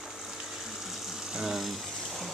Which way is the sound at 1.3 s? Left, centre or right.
Centre.